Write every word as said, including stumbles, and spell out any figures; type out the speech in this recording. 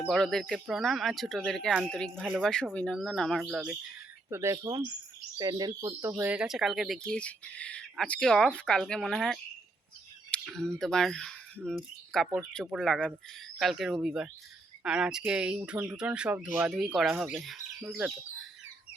বড়োদেরকে প্রণাম আর ছোটোদেরকে আন্তরিক ভালোবাসা, অভিনন্দন আমার ব্লগে। তো দেখো প্যান্ডেল তো হয়ে গেছে, কালকে দেখিয়েছি। আজকে অফ, কালকে মনে হয় তোমার কাপড় চোপড় লাগাবে, কালকে রবিবার। আর আজকে এই উঠোন টুঠোন সব ধোয়াধুয়ি করা হবে, বুঝলে তো।